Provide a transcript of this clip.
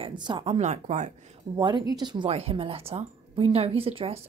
So I'm like, right, why don't you just write him a letter? We know his address.